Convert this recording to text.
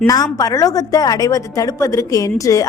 நாம் பரலோகத்தை அடைவது தடுப்பதற்கு என்று.